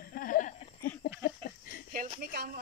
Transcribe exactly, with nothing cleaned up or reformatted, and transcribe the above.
Help me kamo.